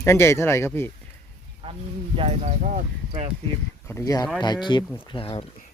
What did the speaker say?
อันใหญ่เท่าไหร่ครับพี่ อันใหญ่หน่อยก็80 ขออนุญาตถ่ายคลิปนะครับ